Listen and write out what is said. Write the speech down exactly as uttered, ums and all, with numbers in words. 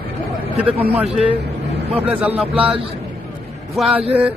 Ki te konn manje, pran plezi al nan plaj, vwayaje.